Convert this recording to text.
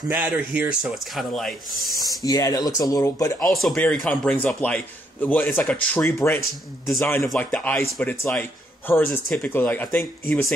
Matter here, so it's kind of like, yeah, that looks a little, but also Barrycon brings up like what it's like a tree branch design of like the ice, but it's like hers is typically like, I think he was saying